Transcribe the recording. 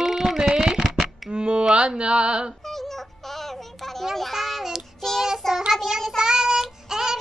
Tournée Moana. On this island, feel so happy on this island.